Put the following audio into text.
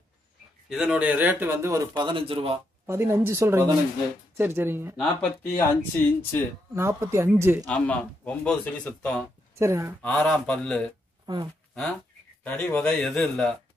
இதனுடைய ரேட்டு வந்து ஒரு 15 ரூபா. 15 சொல்றீங்க. 15. சரி சரிங்க. 45 இன்ச்சு. 45. ஆமா, 9 சுழி சுத்தம். சரி. 6ஆம் பல்லு. கடி உதை எதுவும் இல்லை.